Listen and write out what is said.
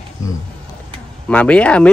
Ừ. Mà mía.